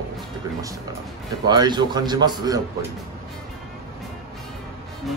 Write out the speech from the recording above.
送ってくれましたから、やっぱ愛情感じます？やっぱり。